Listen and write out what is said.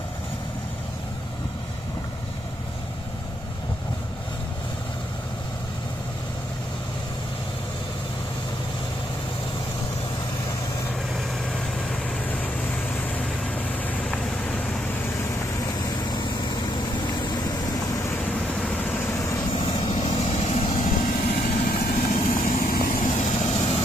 (no speech)